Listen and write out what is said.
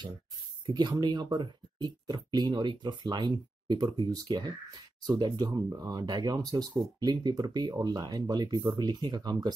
क्योंकि हमने यहाँ पर एक तरफ प्लेन और एक तरफ लाइन पेपर को यूज़ किया है, सो that जो हम डायग्राम्स है उसको प्लेन पेपर पे और लाइन वाले पेपर पे लिखने का काम कर।